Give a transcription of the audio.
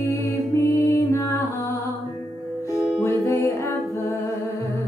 Me now? Will they ever?